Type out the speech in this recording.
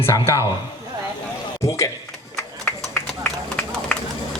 39 ภูเก็ต